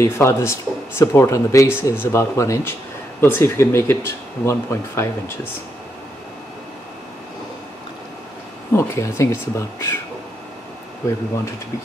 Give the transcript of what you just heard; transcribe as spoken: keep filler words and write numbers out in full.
The farthest support on the base is about one inch. We'll see if we can make it one point five inches. Okay, I think it's about where we want it to be.